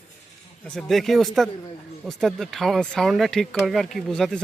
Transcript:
আচ্ছা দেখি উস্তাদ, উস্তাদ সাউন্ডটা ঠিক করবে আর কি বোঝাতে।